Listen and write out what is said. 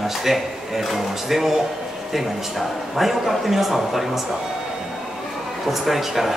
まして、自然をテーマにした舞岡って皆さん分かりますか？戸塚駅から。